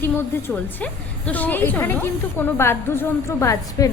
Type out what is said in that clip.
ইতিমধ্যে চলছে। তো এখানে কিন্তু কোনো বাদ্যযন্ত্র বাজবে।